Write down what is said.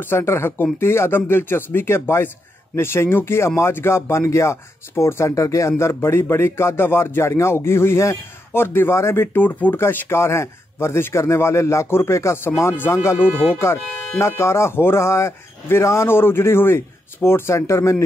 Centre हुकूमती अदम दिलचस्पी के बाइस नशइयों की आमाजगाह बन गया। स्पोर्ट्स सेंटर के अंदर बड़ी बड़ी कादावार झाड़ियाँ उगी हुई हैं और दीवारें भी टूट फूट का शिकार हैं। वर्जिश करने वाले लाखों रुपए का सामान जंग आलूद होकर नाकारा हो रहा है। वीरान और उजड़ी हुई स्पोर्ट्स सेंटर में।